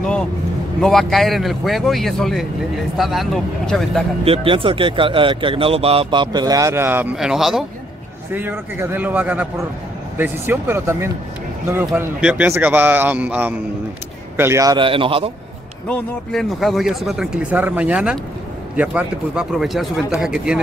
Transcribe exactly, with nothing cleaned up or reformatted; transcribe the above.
No, no va a caer en el juego y eso le, le- le está dando mucha ventaja. ¿Pi- ¿Piensa que, Ca- eh, que Canelo va, va a pelear um, enojado? Sí, yo creo que Canelo va a ganar por decisión, pero también no veo falta en el ¿Pi- ¿Piensa que va a um, um, pelear eh, enojado? No, no va a pelear enojado, ya se va a tranquilizar mañana y aparte pues va a aprovechar su ventaja que tiene.